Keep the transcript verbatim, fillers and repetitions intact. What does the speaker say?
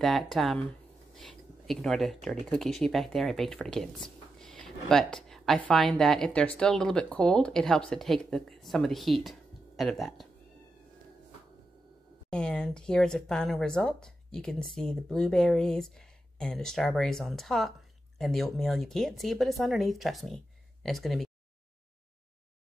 That, um, ignore the dirty cookie sheet back there. I baked for the kids. But I find that if they're still a little bit cold, it helps to take the, some of the heat out of that. And here is the final result. You can see the blueberries and the strawberries on top, and the oatmeal you can't see, but it's underneath, trust me. And it's gonna be